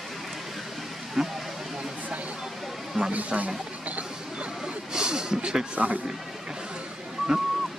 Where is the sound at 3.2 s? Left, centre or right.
Right.